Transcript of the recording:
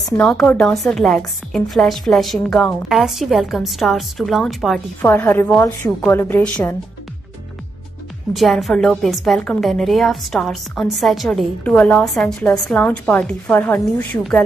Knockout dancer legs in flashing gown as she welcomes stars to launch party for her Revolve shoe collaboration. Jennifer Lopez welcomed an array of stars on Saturday to a Los Angeles lounge party for her new shoe.